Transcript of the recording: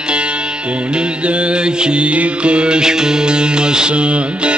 Gönüldeki köşk olmasa.